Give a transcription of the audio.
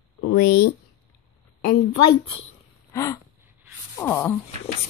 Inviting. Oh. Let's